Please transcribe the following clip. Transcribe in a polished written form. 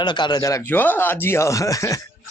કાલ રજા રાખજો હો, આજી આવો.